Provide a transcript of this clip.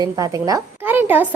பாத்தீங்கன்னா கரண்டா.